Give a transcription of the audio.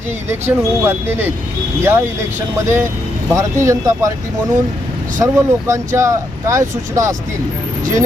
जे इलेक्शन होऊ घातलेले आहेत, या इलेक्शनमध्ये भारतीय जनता पार्टी म्हणून सर्व लोकांच्या काय सूचना असतील, जेणे.